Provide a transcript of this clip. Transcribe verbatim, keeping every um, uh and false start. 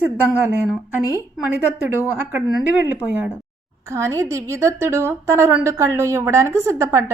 సిద్ధంగా లేను అని మణిదత్తుడు అక్కడి నుండి వెళ్ళిపోయాడు. కానీ దివ్యదత్తుడు తన రెండు కళ్ళు ఇవ్వడానికి సిద్ధపడ్డాడు.